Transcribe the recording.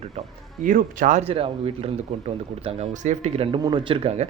விட்டுட்டோம். ஈரோப் சார்ஜரை அவங்க வீட்டிலேருந்து கொண்டு வந்து கொடுத்தாங்க. அவங்க சேஃப்டிக்கு 2-3 வச்சுருக்காங்க.